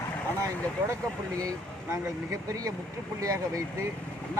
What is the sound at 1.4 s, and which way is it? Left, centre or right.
Speech, right.